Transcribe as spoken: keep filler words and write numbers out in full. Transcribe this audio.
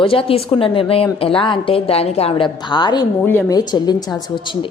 రోజా తీసుకున్న నిర్ణయం ఎలా అంటే దానికి ఆవిడ భారీ మూల్యమే చెల్లించాల్సి వచ్చింది.